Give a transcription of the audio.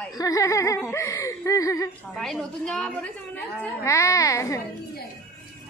ভাই নতুন জামা পরেছে মনে হচ্ছে। হ্যাঁ।